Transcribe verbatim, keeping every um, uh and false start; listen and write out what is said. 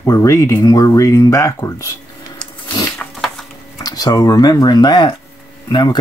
We're reading, we're reading backwards. So remembering that, now we've